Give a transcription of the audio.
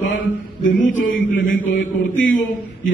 De muchos implementos deportivos.